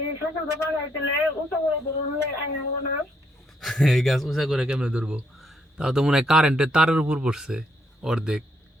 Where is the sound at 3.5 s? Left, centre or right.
Centre.